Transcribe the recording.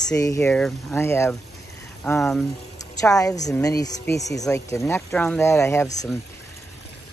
See here, I have chives and many species like to nectar on that. I have some